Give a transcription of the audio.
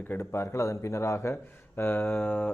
எடுப்பார்கள். அதன் பின்னராக